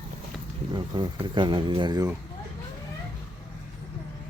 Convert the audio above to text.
સરકારના દીદાર જુઓ.